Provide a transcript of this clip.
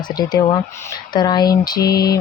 तेव्हा तर आईंची.